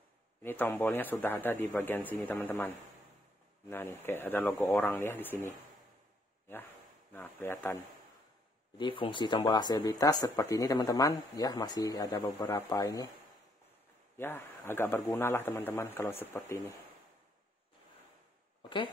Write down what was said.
Ini tombolnya sudah ada di bagian sini teman-teman. Nah nih kayak ada logo orang ya di sini. Ya, nah kelihatan. Jadi fungsi tombol aksesibilitas seperti ini teman-teman ya, masih ada beberapa ini. Ya, agak berguna lah teman-teman kalau seperti ini. Oke.